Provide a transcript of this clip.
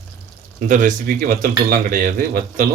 இந்த ரெசிபிக்கு வத்தல் தூள்லாம் கிடையாது. வத்தலும்.